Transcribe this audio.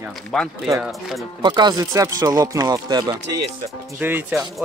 Банку я оставлю в Показуй цеп, що лопнула в тебе. Есть. Дивіться.